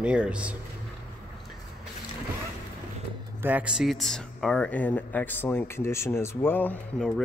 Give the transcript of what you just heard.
Mirrors. Back seats are in excellent condition as well. No